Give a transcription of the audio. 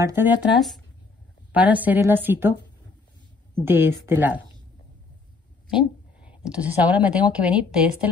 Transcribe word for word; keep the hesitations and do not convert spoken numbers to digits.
Parte de atrás para hacer el lacito de este lado. ¿Ven? Entonces ahora me tengo que venir de este